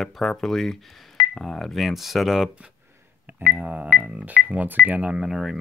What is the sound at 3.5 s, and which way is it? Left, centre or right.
Music, right.